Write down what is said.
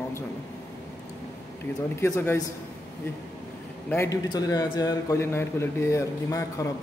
आउँछ होला, ठिकै छ। अनि के छ गाइज? ए नाइट ड्युटी चलिरहेको छ यार, कहिले नाइट कहिले डे यार, दिमाग खराब।